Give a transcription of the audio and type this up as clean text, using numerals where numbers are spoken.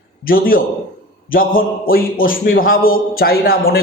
যদিও যখন ওই অশ্মিভাবও চাই না মনে।